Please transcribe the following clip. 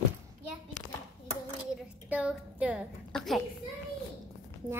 Yeah, because you don't need a doctor. Okay. Now.